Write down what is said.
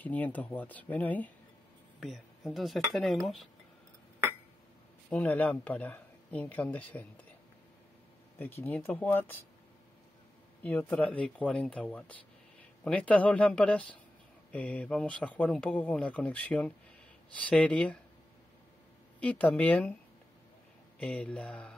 500 watts. ¿Ven ahí? Bien, entonces tenemos una lámpara incandescente de 500 watts y otra de 40 watts. Con estas dos lámparas vamos a jugar un poco con la conexión serie y también la